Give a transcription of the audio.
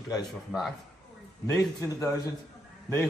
Prijs van gemaakt. 29.900.